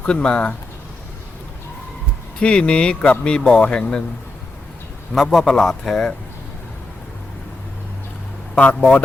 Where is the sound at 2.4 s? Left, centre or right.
Centre.